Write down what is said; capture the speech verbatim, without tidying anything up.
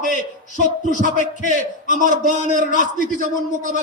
শত্রু সাপেক্ষে আমার বয়ানের রাজনীতি যেমন মোকাবেলা।